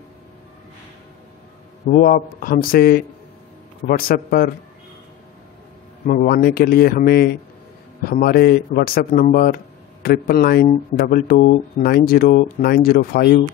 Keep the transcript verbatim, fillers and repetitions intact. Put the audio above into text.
वो आप हमसे व्हाट्सएप पर मंगवाने के लिए हमें हमारे WhatsApp number triple nine double two nine zero nine zero five.